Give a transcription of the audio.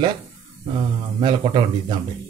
மேலே கொட்ட வேண்டியது தான். அப்படியே.